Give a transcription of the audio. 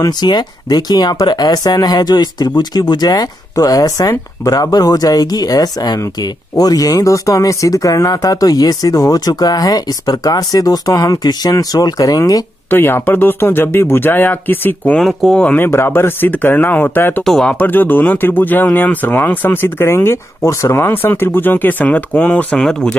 सी है? देखिए यहाँ पर SN है जो इस त्रिभुज की भुजा है, तो SN बराबर हो जाएगी SM के। और यही दोस्तों हमें सिद्ध करना था, तो ये सिद्ध हो चुका है। इस प्रकार से दोस्तों हम क्वेश्चन सोल्व करेंगे। तो यहाँ पर दोस्तों जब भी भुजा या किसी कोण को हमें बराबर सिद्ध करना होता है तो वहां पर जो दोनों त्रिभुज है उन्हें हम सर्वांग सम सिद्ध करेंगे और सर्वांग सम त्रिभुजों के संगत कोण और संगत भुजा।